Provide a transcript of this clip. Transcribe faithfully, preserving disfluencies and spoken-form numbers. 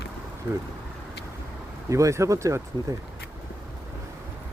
그 이번이 세 번째 같은데.